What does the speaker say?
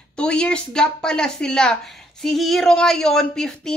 2 years gap pala sila. Si Hero ngayon, 15.